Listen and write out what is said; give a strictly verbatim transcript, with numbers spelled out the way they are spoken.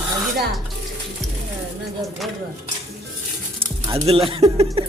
அதுதான் என்ன போட்டுருவேன். அதில்.